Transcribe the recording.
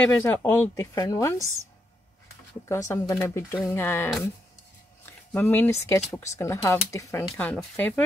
Papers are all different ones because I'm gonna be doing my mini sketchbook is gonna have different kind of paper.